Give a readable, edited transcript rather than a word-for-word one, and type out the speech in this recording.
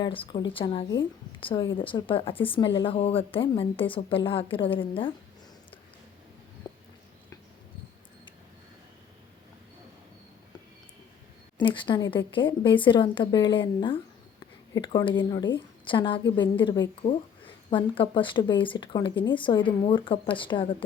ಆಡಿಸ್ಕೊಳ್ಳಿ ಚೆನ್ನಾಗಿ. ಸೊ ಇದು ಸ್ವಲ್ಪ ಹಸಿ ಸ್ಮೆಲ್ಲೆಲ್ಲ ಹೋಗುತ್ತೆ ಮೆಂತ್ಯ ಸೊಪ್ಪೆಲ್ಲ ಹಾಕಿರೋದ್ರಿಂದ. ನೆಕ್ಸ್ಟ್ ನಾನು ಇದಕ್ಕೆ ಬೇಯಿಸಿರುವಂಥ ಬೇಳೆಯನ್ನು ಇಟ್ಕೊಂಡಿದ್ದೀನಿ ನೋಡಿ. ಚೆನ್ನಾಗಿ ಬೆಂದಿರಬೇಕು. 1 ಕಪ್ಪಷ್ಟು ಬೇಯಿಸಿಟ್ಕೊಂಡಿದ್ದೀನಿ. ಸೊ ಇದು 3 ಕಪ್ಪಷ್ಟು ಆಗುತ್ತೆ.